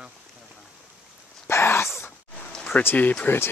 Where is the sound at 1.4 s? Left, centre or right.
Left.